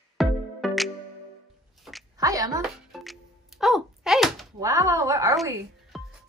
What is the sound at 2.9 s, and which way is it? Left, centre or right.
Music, centre.